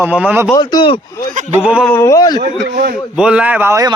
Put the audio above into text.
बोल तू, बोल बोल नाही बाबा. हे.